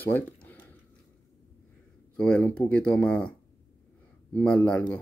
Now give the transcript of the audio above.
Swipe. So, un poquito más largo.